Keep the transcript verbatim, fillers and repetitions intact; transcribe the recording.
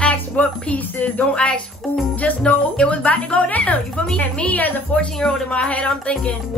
Ask what pieces, don't ask who. Just know it was about to go down, you feel me? And me as a fourteen year old in my head, I'm thinking,